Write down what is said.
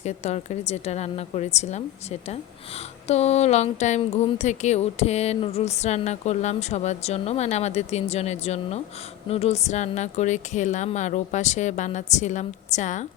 তরকারি যেটা রান্না করেছিলাম সেটা। তো লং টাইম ঘুম থেকে উঠে নুডলস রান্না করলাম সবার জন্য, মানে আমাদের তিনজনের জন্য নুডলস রান্না করে খেলাম। আর ও পাশে বানাচ্ছিলাম চা।